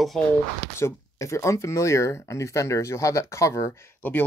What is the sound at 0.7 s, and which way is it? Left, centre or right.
Speech, left.